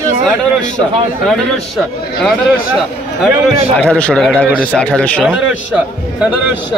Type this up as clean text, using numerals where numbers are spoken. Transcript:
1800 1800 1800 1800 টাকা ডাক উঠেছে, 1800। 1800 1800।